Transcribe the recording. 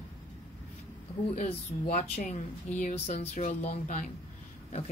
Who is watching you since real long time. Okay.